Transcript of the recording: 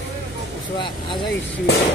उसो भए आजै।